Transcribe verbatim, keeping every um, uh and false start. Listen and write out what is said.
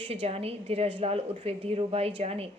જાની, ધીરજલાલ ઉર્ફે ધીરુભાઈ જાની.